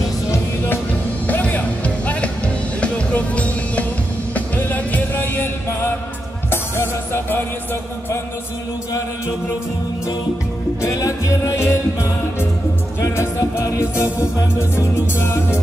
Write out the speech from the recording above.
Los oídos. Bueno, cuidado, bájale. En lo profundo de la tierra y el mar, ya Rastafari está ocupando su lugar. En lo profundo de la tierra y el mar, ya Rastafari está ocupando su lugar.